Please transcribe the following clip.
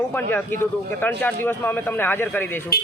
એવું પણ કીધું હતું કે 3-4 દિવસમાં અમે તમને હાજર કરી દઈશું.